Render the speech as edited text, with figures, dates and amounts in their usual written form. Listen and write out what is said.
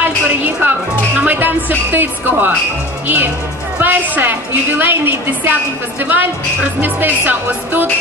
Переїхав на майдан Шептицького. І вперше ювілейний 10-й фестиваль розмістився ось тут,